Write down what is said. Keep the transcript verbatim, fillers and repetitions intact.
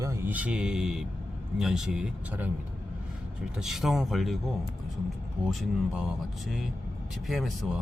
이십 년식 차량입니다. 일단 시동을 걸리고 지금 보신 바와 같이 티피엠에스와